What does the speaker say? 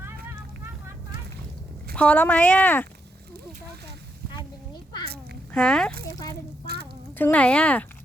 พอแล้วไหมอ่ะ ก็จะไปเป็นนี้ปัง ฮะ ไปเป็นปัง ถึงไหนอ่ะ?